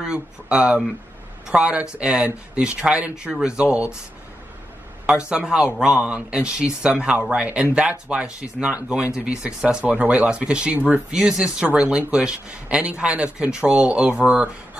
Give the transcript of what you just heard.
Products and these tried and true results are somehow wrong and she's somehow right. And that's why she's not going to be successful in her weight loss, because she refuses to relinquish any kind of control over